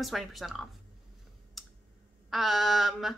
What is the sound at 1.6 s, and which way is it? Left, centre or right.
Clicking, centre.